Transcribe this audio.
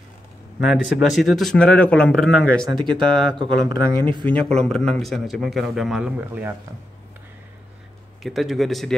Nah, di sebelah situ tuh sebenarnya ada kolam berenang guys. Nanti kita ke kolam berenang ini, view-nya kolam berenang di sana. Cuman karena udah malam nggak kelihatan. Kita juga disediakan.